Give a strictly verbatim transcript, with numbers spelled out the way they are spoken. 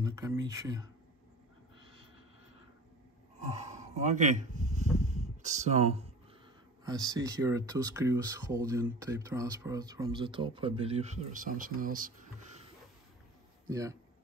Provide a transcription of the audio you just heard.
Nakamichi. Okay, so I see here two screws holding tape transport from the top. I believe there's something else. Yeah.